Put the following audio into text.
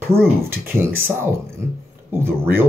Prove to King Solomon who the real